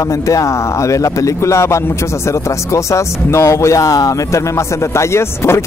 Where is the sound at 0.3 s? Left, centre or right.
Left.